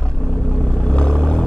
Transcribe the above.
(no speech)